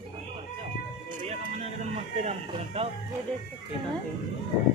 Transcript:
भैया का मना एकदम मस्त एकदम। ये देख सकते हैं।